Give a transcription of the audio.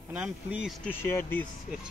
And I'm pleased to share this.